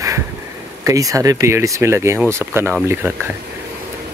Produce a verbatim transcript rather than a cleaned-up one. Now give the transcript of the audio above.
कई सारे पेड़ इसमें लगे हैं, वो सबका नाम लिख रखा है।